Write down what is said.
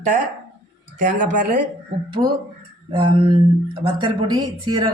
முட்டை, தேங்காய் பால், உப்பு, வத்தல் பொடி, சீரகம்.